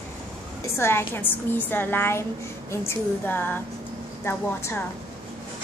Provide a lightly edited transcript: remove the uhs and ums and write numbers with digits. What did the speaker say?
So that I can squeeze the lime into the water.